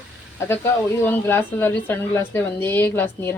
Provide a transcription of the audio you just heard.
ಅದಕ್ಕೆ ಇದು ಒಂದು ಗ್ಲಾಸ್ ಅದ ರೀ, ಸಣ್ಣ ಗ್ಲಾಸ್ಲೆ ಒಂದೇ ಗ್ಲಾಸ್ ನೀರು.